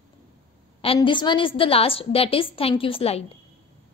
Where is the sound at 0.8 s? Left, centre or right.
Centre.